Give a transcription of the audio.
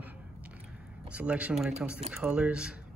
Selection when it comes to colors.